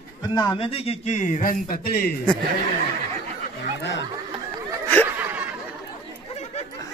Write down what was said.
Pename de ki ki ran pat de lei.